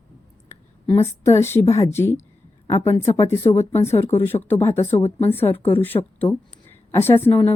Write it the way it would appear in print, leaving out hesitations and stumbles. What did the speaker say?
मस्त अशी भाजी आपण चपातीसोबत पण सर्व करू शकतो, भातासोबत पण सर्व करू शकतो. अशाच नवनवीन.